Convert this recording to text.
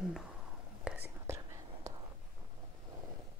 No, un casino tremendo.